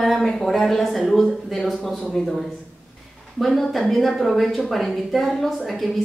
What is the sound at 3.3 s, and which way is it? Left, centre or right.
A woman's voice, centre.